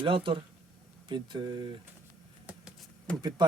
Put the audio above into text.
Регулятор ну, під.